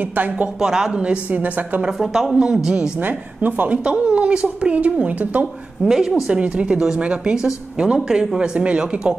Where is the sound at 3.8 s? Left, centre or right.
Right.